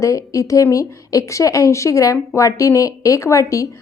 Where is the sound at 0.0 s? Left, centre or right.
Left.